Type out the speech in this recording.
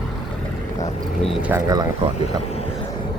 ครับมีช่างกำลังถอดอยู่ครับ